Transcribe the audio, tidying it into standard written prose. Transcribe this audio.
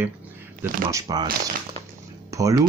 Das macht Spaß. Pollu.